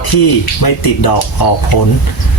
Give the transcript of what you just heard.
ที่ไม่ติดดอกออกผล